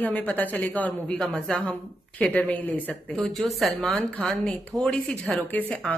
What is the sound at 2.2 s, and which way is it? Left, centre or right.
Speech, left.